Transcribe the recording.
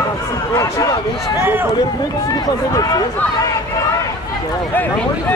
Participou ativamente do jogo, o goleiro nem conseguiu fazer defesa. Pelo amor de Deus.